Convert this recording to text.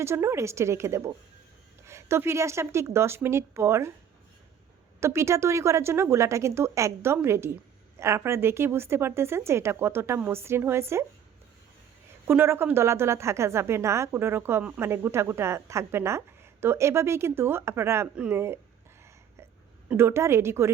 জন্য রেস্টে রেখে দেব। তো ফিরে আসলাম ঠিক 10 মিনিট পর। তো পিঠা তৈরি করার জন্য গোলাটা কিন্তু একদম রেডি। আর আপনারা দেখেই বুঝতে পারতেছেন যে এটা কতটা মসৃণ হয়েছে। কোনো রকম দলা দলা থাকা যাবে না, কোনো রকম মানে গোটা গোটা থাকবে না। তো এভাবেই কিন্তু আপনারা ডোটা রেডি করে।